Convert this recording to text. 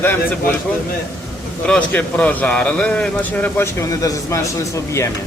Даємо цибульку. Трошки прожарили наші грибочки, вони навіть зменшились в об'ємі.